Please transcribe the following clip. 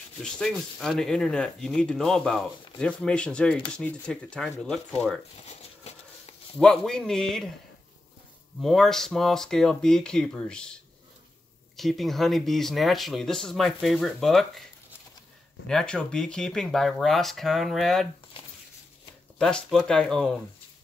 There's things on the internet you need to know about. The information's there. You just need to take the time to look for it. What we need, more small-scale beekeepers keeping honeybees naturally. This is my favorite book, Natural Beekeeping by Ross Conrad. Best book I own.